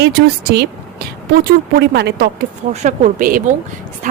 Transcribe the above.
এই জুসটি প্রচুর পরিমাণে ত্বককে ফর্সা করবে এবং